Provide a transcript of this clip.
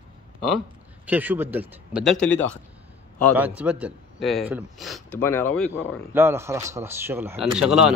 ها؟ كيف شو بدلت؟ بدلت اللي داخل هذا. بعد تبدل. إيه. فيلم. تباني اراويك ورا؟ لا لا، خلاص خلاص، شغله حق. أنا شغلانة.